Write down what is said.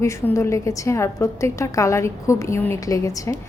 সুন্দর লেগেছে আর প্রত্যেকটা কালারই খুব ইউনিক লেগেছে।